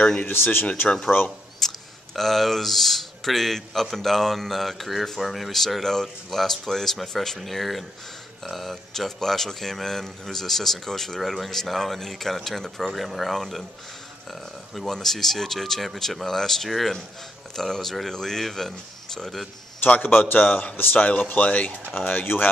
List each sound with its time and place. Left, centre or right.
0.3 s speech: left
1.6 s camera: centre
2.1 s a man's voice: centre
14.7 s speech: centre
19.9 s speech: left